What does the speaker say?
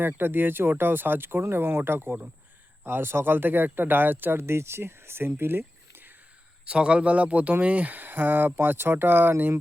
একটা দিয়েছি, ওটাও সার্চ করুন এবং ওটা করুন। আর সকাল থেকে একটা ডায়েট চার্ট দিচ্ছি সিম্পলি। সকালবেলা প্রথমেই 5-6টা নিম।